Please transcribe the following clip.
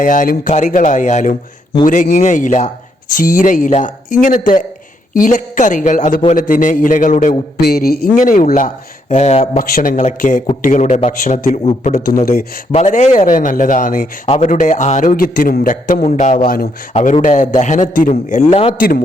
ആയാലും കറികളായാലും മുരിങ്ങയില, ചീരയില, ഇങ്ങനത്തെ ഇലക്കറികൾ, അതുപോലെ തന്നെ ഇലകളുടെ ഉപ്പേരി, ഇങ്ങനെയുള്ള ഭക്ഷണങ്ങളൊക്കെ കുട്ടികളുടെ ഭക്ഷണത്തിൽ ഉൾപ്പെടുത്തുന്നത് വളരെയേറെ നല്ലതാണ്. അവരുടെ ആരോഗ്യത്തിനും രക്തമുണ്ടാവാനും അവരുടെ ദഹനത്തിനും എല്ലാത്തിനും.